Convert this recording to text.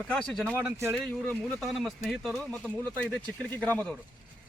ಪ್ರಕಾಶ್ ಜನವಾಡ್ ಅಂತ ಹೇಳಿ ಇವರು ಮೂಲತಃ ನಮ್ಮ ಸ್ನೇಹಿತರು ಮತ್ತು ಮೂಲತಃ ಇದೇ ಚಿಕ್ಕಲಿಕಿ ಗ್ರಾಮದವರು.